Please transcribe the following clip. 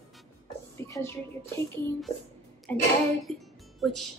Because you're taking an egg, which